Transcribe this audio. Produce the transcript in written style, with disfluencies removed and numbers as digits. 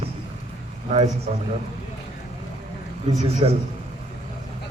నాగేశ్వరరావు గారు, బీసీసీఎల్.